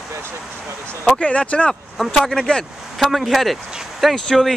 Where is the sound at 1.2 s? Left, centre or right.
Left.